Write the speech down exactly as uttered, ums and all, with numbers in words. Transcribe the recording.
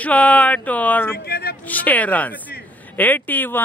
Shot और छह run. इक्यासी।